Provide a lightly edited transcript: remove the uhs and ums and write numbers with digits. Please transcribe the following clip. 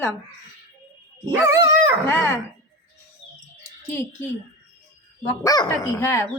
কি? হ্যাঁ, কি কি বক্তব্যটা কি? হ্যাঁ।